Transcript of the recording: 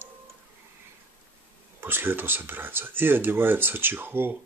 После этого собирается. И одевается чехол.